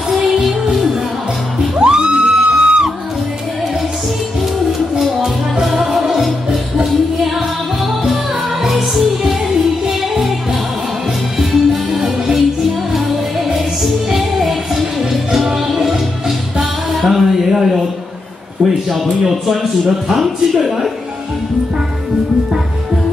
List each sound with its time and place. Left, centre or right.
1.8 s music: right
5.7 s music: centre
8.6 s music: centre
11.3 s music: centre
13.8 s music: centre
18.6 s a sound: centre
19.4 s speech: centre